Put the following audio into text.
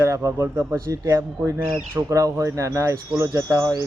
ભગોળ તો પછી ટેમ કોઈને છોકરાઓ હોય, નાના સ્કૂલો જતા હોય.